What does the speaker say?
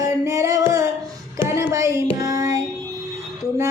धन्य राव कानबाई माय. तुना.